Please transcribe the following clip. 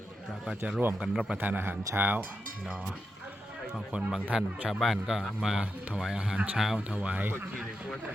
เราก็จะร่วมกันรับประทานอาหารเช้าเนาะ บางคนบางท่านชาวบ้านก็มาถวายอาหารเช้าถวาย